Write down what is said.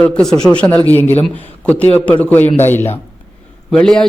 ശുശ്രൂഷ നൽകിയെങ്കിലും കുത്തിവെപ്പെടുക്കുകയുണ്ടായില്ല. വെള്ളിയാഴ്ച.